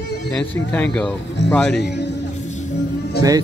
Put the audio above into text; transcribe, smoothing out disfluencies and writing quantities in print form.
Dancing Tango, Friday, May.